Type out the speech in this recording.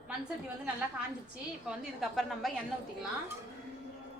மண் சட்டி வந்து நல்லா காஞ்சிச்சு. இப்போ வந்து இதுக்கப்புறம் நம்ம எண்ணெய் ஊற்றிக்கலாம்.